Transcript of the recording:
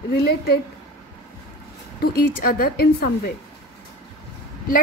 Related to each other in some way.